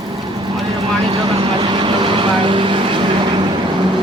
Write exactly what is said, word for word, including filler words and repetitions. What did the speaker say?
મારી માની છોકરાને.